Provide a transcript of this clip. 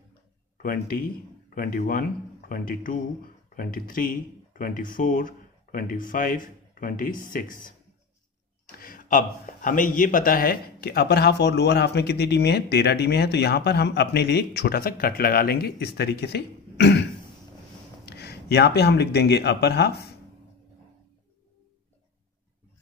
20, 21, 22, 23, 24, 25, 26। अब हमें ये पता है कि अपर हाफ और लोअर हाफ में कितनी टीमें हैं, 13 टीमें हैं। तो यहाँ पर हम अपने लिए एक छोटा सा कट लगा लेंगे इस तरीके से। यहाँ पे हम लिख देंगे अपर हाफ।